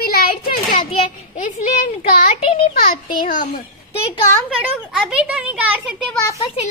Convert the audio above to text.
Light चल जाती है, इसलिए काट ही नहीं पाते हम। तो एक काम करो, अभी तो नहीं काट सकते, वापस से।